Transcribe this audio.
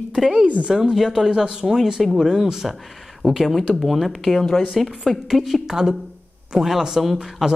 3 anos de atualizações de segurança, o que é muito bom, né? Porque Android sempre foi criticado com relação às